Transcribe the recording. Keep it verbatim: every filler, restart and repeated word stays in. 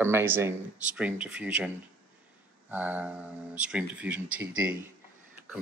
Amazing Stream Diffusion, uh, Stream Diffusion T D.